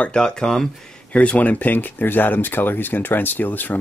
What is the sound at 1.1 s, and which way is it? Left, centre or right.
Speech, left.